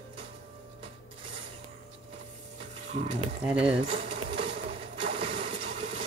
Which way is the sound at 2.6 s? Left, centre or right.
Right.